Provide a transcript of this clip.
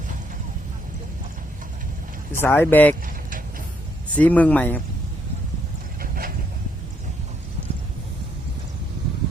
สายแบก สีเมืองใหม่ครับ